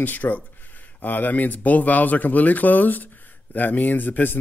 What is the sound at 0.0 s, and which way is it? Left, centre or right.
Speech, left.